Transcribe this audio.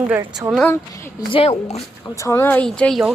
저는 이제.